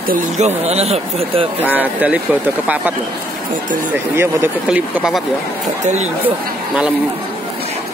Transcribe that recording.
Linggo ana bodo. Padahal bodo kepapat lho. Iya bodo kepapat ya. Bodo linggo. Malam.